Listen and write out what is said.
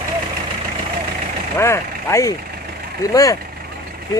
มา ไป ขึ้นมา